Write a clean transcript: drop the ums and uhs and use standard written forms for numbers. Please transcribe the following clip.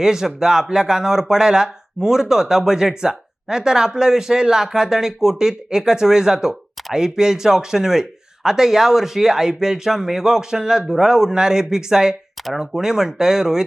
हे शब्द आपल्या कानावर पडायला मुहूर्त होता बजेटचा, नाहीतर आपला विषय लाखात आणि कोटीत एकाच वेळी जातो, IPLच्या ऑक्शन वेळी. आता यावर्षी IPLच्या मेगा ऑक्शनला धुराळा उडणार हे फिक्स आहे, कारण कुणी म्हणतंय रोहित.